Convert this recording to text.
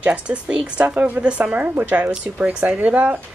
Justice League stuff over the summer, which I was super excited about.